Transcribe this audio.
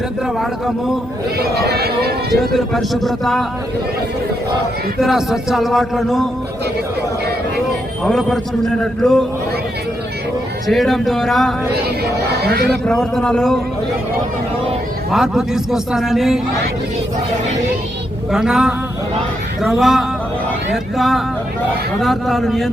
నిరంతర వాడకము, చేతుల పరిశుభ్రత, ఇతర స్వచ్ఛ అలవాట్లను అమలుపరుచుకునేటట్లు చేయడం ద్వారా ప్రజల ప్రవర్తనలో మార్పు తీసుకొస్తానని, ఘన, ద్రవ, వ్యర్థ పదార్థాలు.